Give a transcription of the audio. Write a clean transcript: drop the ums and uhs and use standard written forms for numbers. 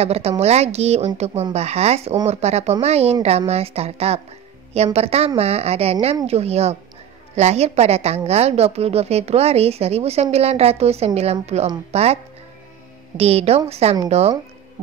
Bertemu lagi untuk membahas umur para pemain drama Startup. Yang pertama ada Nam Joo Hyuk, lahir pada tanggal 22 Februari 1994 di Dongsam-dong,